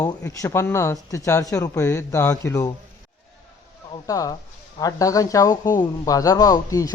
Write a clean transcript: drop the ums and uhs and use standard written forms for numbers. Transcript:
150 ते 400 रुपये 10 किलो. पावटा 8 डागांची आवक होऊन बाजारभाव 300.